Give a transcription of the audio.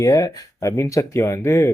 மின்சக்தியை வந்து